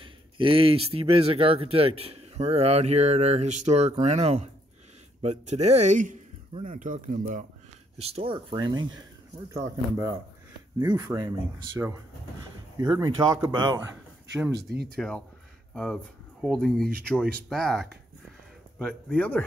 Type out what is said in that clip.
Hey, Steve Baczek Architect. We're out here at our historic reno. But today, we're not talking about historic framing. We're talking about new framing. So you heard me talk about Jim's detail of holding these joists back. But the other